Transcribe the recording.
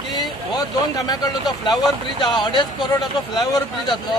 की हो दोन खांब्या कडलो जो फ्लायओवर ब्रीज आहा, 2.5 करोडाचो फ्लायओवर ब्रीज आसलो.